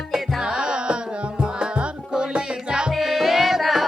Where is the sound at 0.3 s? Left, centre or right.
Right.